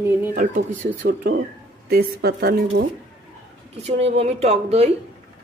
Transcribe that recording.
অল্প কিছু ছোট তেজপাতা নেব, কিছু নেব আমি টক দই।